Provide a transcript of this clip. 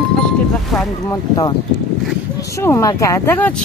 مابقاش كيبركو عند مونطون. شو هما كاع داروا.